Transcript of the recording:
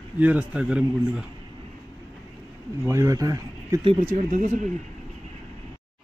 ये रास्ता है गर्म कुंड का। भाई बैठा है। कितनी पर्ची काट? 10-10 रुपये की।